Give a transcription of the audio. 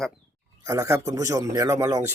เอาละครับคุณผู้ชมเดี๋ยวเรามาลอง